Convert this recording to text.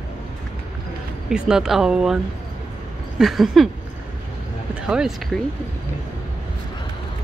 It's not our one. The tower is green.